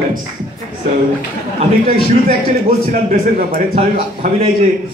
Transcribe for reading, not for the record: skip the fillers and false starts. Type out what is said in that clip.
So আমি একটা শুরুতে অ্যাকচুয়ালি বলছিলাম ড্রেসের ব্যাপারে, তো আমি ভাবি নাই যে।